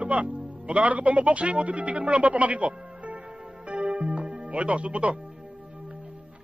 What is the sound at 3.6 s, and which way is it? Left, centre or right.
Music, right.